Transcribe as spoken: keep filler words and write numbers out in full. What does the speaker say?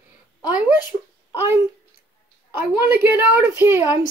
I wish I'm... I want to get out of here. I'm